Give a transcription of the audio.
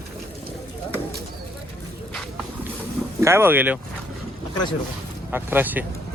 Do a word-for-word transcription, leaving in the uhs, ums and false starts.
काय भाव गेले हो? अकराशे रुपये. अकराशे.